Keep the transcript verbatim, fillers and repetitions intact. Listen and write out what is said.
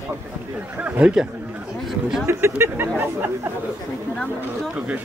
Heike.